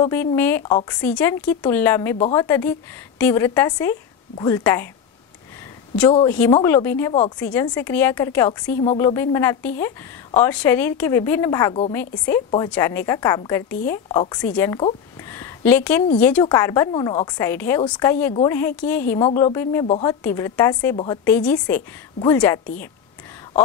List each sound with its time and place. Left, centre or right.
0.0 s a woman's voice: centre
6.2 s a woman's voice: centre
21.2 s a woman's voice: centre